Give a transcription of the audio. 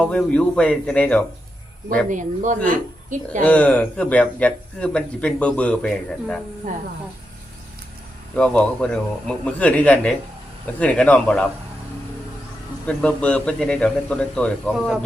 วิวๆไปจังได๋ดอก บ่แน่นบ่หนักจิตใจ เออ คือแบบอยาก คือมันสิเป็นเบลอๆไปจังซั่นนะ ค่ะ ว่าบอกกับเพิ่นว่ามื้อคืนคือกันเด้ มื้อคืนก็นอนบ่หลับ เป็นเบลอๆ เป็นจังได๋ดอก ในตัวเจ้าของ เพราะว่า